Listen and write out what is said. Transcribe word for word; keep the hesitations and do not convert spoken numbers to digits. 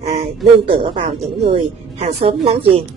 à, nương tựa vào những người hàng xóm láng giềng.